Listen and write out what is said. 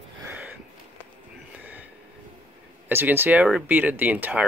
As you can see, I repeated the entire